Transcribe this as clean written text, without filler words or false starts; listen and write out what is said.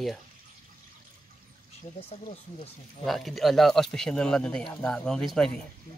Aí, ó. Peixe dessa grossura assim. Lá, aqui, olha lá, olha os peixinhos andando lá dentro aí, da água. Vamos ver se vai ver.